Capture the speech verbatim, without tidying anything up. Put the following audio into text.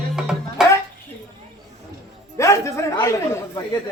ஏ? வேலை செய்ய.